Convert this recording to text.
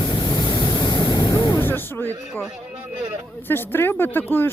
Дуже швидко. Це ж треба такою.